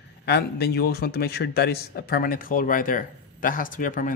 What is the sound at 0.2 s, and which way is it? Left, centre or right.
A man's voice, left.